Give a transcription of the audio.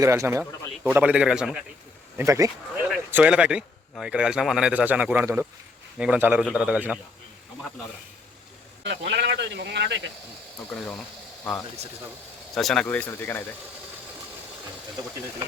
దగ్గర కలిసినాము, తోటపల్లి దగ్గర కలిసినాము. ఏం ఫ్యాక్టరీ? సోయల ఫ్యాక్టరీ. ఇక్కడ కలిసినాము. అన్ననైతే సశా కూర వండుతుండు. నేను కూడా చాలా రోజుల తర్వాత కలిసిన. ఒక్క నిమిషం. సశా నాకు వేసిన చికెన్ అయితే.